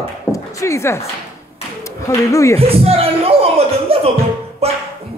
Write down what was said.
Jesus. Hallelujah. He said, I know I'm a deliverable, but